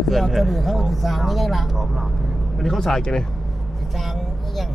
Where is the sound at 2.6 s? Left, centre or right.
Centre.